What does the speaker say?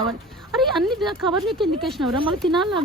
అరే అన్ని కవర్లోకి ఎందుకు వేసినావురా? మళ్ళీ తినాలా?